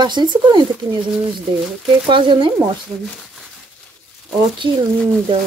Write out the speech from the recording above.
Bastante suculenta que Nilza nos deu, porque quase eu nem mostro, né? Ó, que linda.